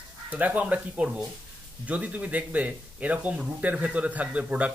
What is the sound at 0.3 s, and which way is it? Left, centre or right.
Speech, right.